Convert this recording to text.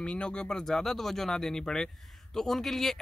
ज़मीनों के ऊपर ज़्यादा तवज्जो ना देनी पड़े, तो उनके लिए।